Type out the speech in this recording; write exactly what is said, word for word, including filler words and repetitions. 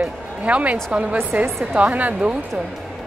Realmente, quando você se torna adulto,